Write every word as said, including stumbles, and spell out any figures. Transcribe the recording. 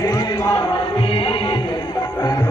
Mahavir.